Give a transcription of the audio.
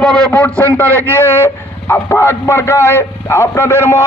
Vote সেন্টারে গিয়ে পাক মার্কায় আপনাদের।